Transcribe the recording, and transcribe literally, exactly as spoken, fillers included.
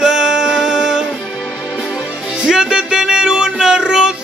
Si has de tener una rosa.